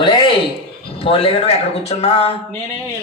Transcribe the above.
ఒరేయ్ పోలేగా నువ్వు ఎక్కడ కూర్చున్నా? నేనే.